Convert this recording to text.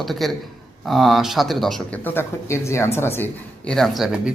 শতকের 7-এর দশকে। তো দেখো এর যে অ্যান্সার আছে এর অ্যান্সার হবে।